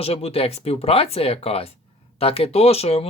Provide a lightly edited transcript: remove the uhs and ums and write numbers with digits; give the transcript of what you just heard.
Може бути як співпраця якась, так і то, що йому.